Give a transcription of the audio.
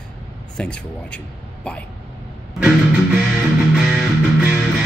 Thanks for watching. Bye.